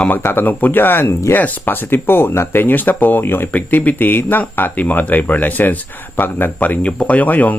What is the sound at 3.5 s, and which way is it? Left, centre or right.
Speech, left.